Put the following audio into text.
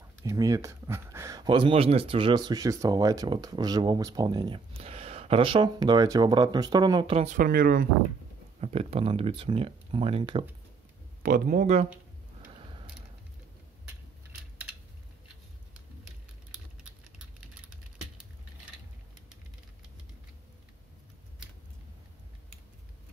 Имеет возможность уже существовать вот в живом исполнении. Хорошо, давайте в обратную сторону трансформируем. Опять понадобится мне маленькая подмога.